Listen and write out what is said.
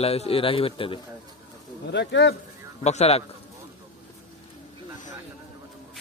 রাকিবেরটা দে। বক্সা রাখ।